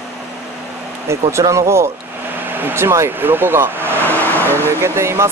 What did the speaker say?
こちらの方1枚鱗が抜けています。